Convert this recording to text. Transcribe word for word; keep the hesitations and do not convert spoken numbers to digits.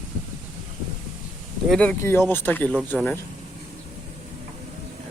তো এটার কি অবস্থা কি লোকজনের?